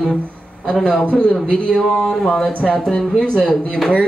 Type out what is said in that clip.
I don't know, I'll put a little video on while that's happening. Here's the